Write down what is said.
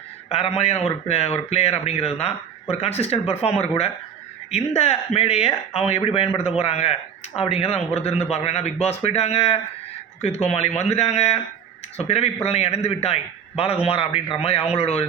வேறு மாதிரியான ஒரு பிளேயர் அப்படிங்கிறது தான். ஒரு கன்சிஸ்டன்ட் பெர்ஃபார்மர் கூட. இந்த மேடையை அவங்க எப்படி பயன்படுத்த போகிறாங்க அப்படிங்கிறத நம்ம பொறுத்திருந்து பார்க்கணும். ஏன்னா பிக் பாஸ் போயிட்டாங்க, குக் வித் கோமாளி வந்துட்டாங்க. ஸோ பிறவி பலனை அடைந்து விட்டாய் பாலகுமார் அப்படின்ற மாதிரி அவங்களோட ஒரு.